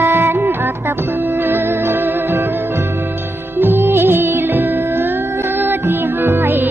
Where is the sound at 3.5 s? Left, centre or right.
Right.